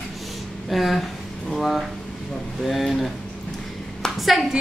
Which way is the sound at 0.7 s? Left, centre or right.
Centre.